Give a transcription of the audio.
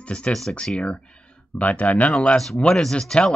Statistics here. But nonetheless, what does this tell